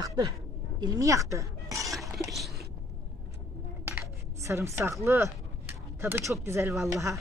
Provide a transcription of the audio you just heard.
Yaktı. Elimi yaktı. Sarımsaklı. Tadı çok güzel vallahi.